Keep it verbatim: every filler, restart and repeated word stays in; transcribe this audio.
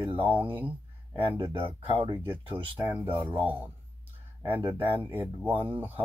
Belonging and the courage to stand alone. And then it won.